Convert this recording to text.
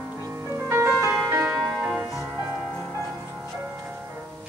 (no speech)